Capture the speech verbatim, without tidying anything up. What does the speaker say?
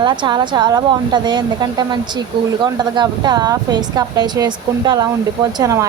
చాలా చాలా బాగుంటది. ఎందుకంటే మంచి కూల్ గా ఉంటది కాబట్టి అలా ఫేస్ కి అప్లై చేసుకుంటూ అలా ఉండిపోవచ్చు అన్నమాట.